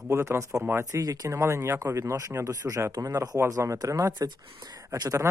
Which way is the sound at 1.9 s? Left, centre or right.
Right.